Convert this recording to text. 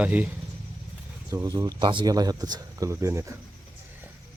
आहे. जवळजवळ तास गेला ह्यातच कलर देण्यात.